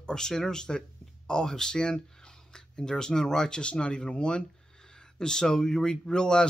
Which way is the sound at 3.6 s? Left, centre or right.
Left.